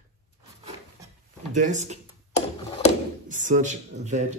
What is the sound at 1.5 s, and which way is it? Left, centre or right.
Speech, right.